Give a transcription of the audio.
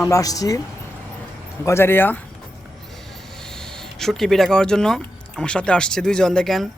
আমরা আসছি গজারিয়া শুটকি পিঠা খাওয়ার জন্য। আমার সাথে আসছে দুইজন, দেখেন।